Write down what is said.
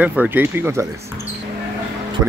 For JP Gonzalez.